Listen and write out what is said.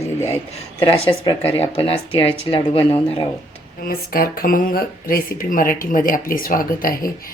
आहेत. तर अशाच प्रकारे आपण आज तिळाचे लाडू बनवणार आहोत. नमस्कार, खमंग रेसिपी मराठीमध्ये आपले स्वागत आहे.